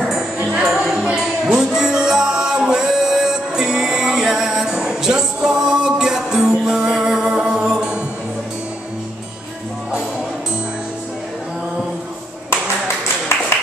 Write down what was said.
Would you lie with me and just forget the world?